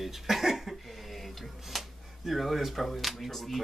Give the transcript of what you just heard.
HP. A 3. He really is probably having trouble.